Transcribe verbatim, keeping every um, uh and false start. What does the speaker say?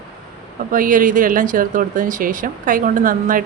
അപ്പോൾ ഈ ഒരു രീതിയിലെല്ലാം ചേർത്ത് കൊടുത്തതിന് ശേഷം കൈകൊണ്ട് നന്നായിട്ട്.